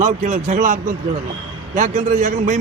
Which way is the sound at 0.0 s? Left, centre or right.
Right.